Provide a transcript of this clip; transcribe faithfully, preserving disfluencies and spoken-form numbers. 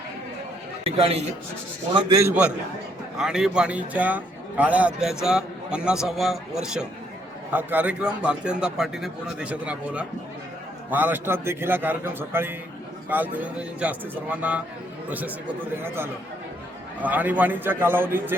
ठिकाणी पूर्ण देशभर आणीबाणीच्या काळ्या अध्यायाचा पन्नासावा वर्ष हा कार्यक्रम भारतीय जनता पार्टीने पूर्ण देशात राबवला. महाराष्ट्रात देखील हा कार्यक्रम सकाळी काल देवेंद्रजींच्या हस्ते सर्वांना प्रशस्तीपत्र देण्यात आलं. आणीबाणीच्या कालावधीत जे.